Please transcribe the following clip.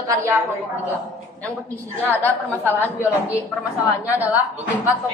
Karya kelompok 3. Yang di sini ada permasalahan biologi. Permasalahannya adalah di tingkat.